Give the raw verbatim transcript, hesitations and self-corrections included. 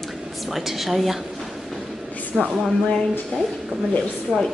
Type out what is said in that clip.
Just wanted to show you. This is what I'm wearing today. Got my little striped.